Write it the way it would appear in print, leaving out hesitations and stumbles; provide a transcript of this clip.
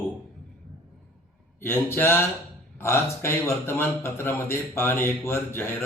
यांच्या आज काही वर्तमानपत्रामध्ये पान 1वर जाहिरात.